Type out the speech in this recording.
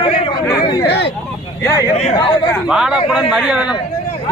வாடா போடான்னு மரியாதை.